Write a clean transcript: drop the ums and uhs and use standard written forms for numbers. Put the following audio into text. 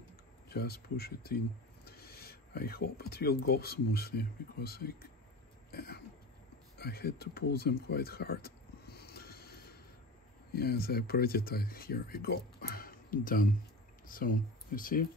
Just push it in. I hope it will go smoothly because I had to pull them quite hard. Yeah, they're pretty tight. Here we go. Done. So you see,